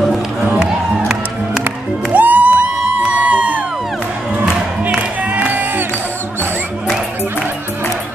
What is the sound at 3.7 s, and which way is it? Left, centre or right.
Music, centre.